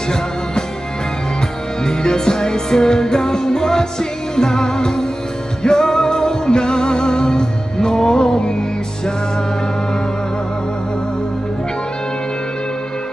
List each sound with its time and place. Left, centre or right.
1.9 s music: left